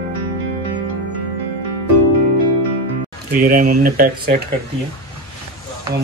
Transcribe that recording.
तो ये रैम हमने पैक सेट कर दिया। तो हम